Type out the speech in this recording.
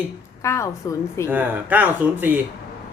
904 904